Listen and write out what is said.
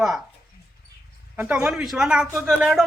અને તમને વિશ્વાસ આવતો તો લેડો.